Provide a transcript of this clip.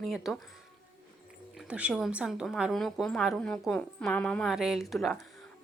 येतो. तर शिवम सांगतो, मारू नको, मारू नको, मामा मारेल तुला.